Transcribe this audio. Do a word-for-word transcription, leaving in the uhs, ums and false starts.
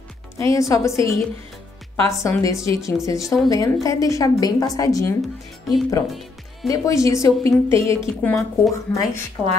Aí é só você ir passando desse jeitinho que vocês estão vendo, até deixar bem passadinho e pronto. Depois disso, eu pintei aqui com uma cor mais clara.